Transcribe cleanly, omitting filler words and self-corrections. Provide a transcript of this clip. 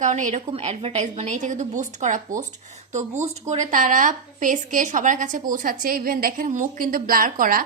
কারণে এরকম অ্যাডভার্টাইজ, মানে এটা কিন্তু বুস্ট করা পোস্ট, তো বুস্ট করে তারা পেজকে সবার কাছে পৌঁছাচ্ছে। ইভেন দেখেন মুখ কিন্তু ব্লার করা।